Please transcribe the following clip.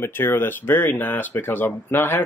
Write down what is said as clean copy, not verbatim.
Material that's very nice because I'm not